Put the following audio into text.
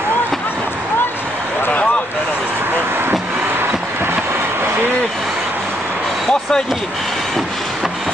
Dva. Tři. Poslední.